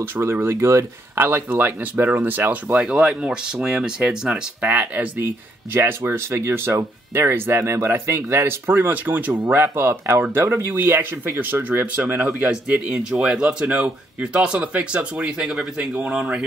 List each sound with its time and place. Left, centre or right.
0.0 s speech: right
1.2 s speech: right